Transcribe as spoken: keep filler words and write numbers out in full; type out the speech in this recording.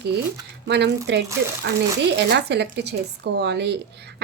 మనం థ్రెడ్ అనేది ఎలా సెలెక్ట్ చేసుకోవాలి?